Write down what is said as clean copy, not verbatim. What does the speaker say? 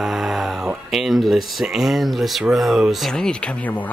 Wow, endless, endless rows. Man, I need to come here more